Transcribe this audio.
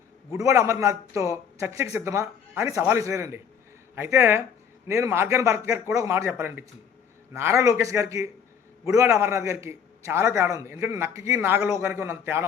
గుడివాడ అమర్నాథ్తో చర్చకి సిద్ధమా అని సవాల్ విసిరారండి. అయితే నేను మార్గాని భరత్ గారికి కూడా ఒక మాట చెప్పాలనిపించింది. నారా లోకేష్ గారికి గుడివాడ అమర్నాథ్ గారికి చాలా తేడా ఉంది. ఎందుకంటే నక్కకి నాగలోకానికి ఉన్నంత తేడా.